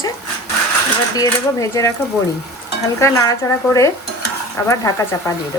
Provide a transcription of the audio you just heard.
এবার দিয়ে দেবো ভেজে রাখা বড়ি। হালকা নাড়াচাড়া করে আবার ঢাকা চাপা দিয়ে দেবো।